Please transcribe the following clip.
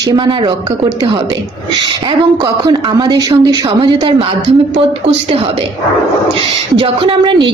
সীমানা রক্ষা করতে হবে এবং কখন আমাদের সঙ্গে সমঝোতার মাধ্যমে পথ খুঁজতে হবে। যখন আমরা।